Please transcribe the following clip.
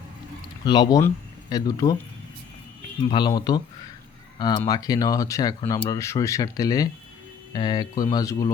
লবণ, এ দুটো ভালো মতো মাখিয়ে নেওয়া হচ্ছে। এখন আমরা সরিষার তেলে কই মাছগুলো।